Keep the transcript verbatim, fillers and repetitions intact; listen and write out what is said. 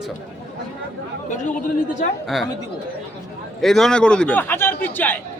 আচ্ছা। কেউ যদি ওজন নিতে চায়, হ্যাঁ। আমি দিব। এই ধরনের গরু দিবেন? হাজার পিস চাই।